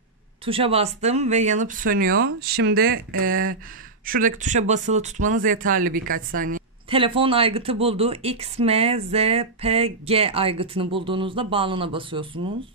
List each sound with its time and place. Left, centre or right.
0.5 s a woman's voice: centre